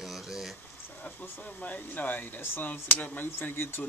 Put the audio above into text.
You know what I'm saying? So that's what's up, man. You know, hey, that sums it up, man. We finna get to